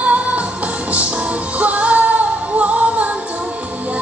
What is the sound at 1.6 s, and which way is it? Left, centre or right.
Music, right.